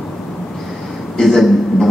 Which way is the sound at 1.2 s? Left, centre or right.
Centre.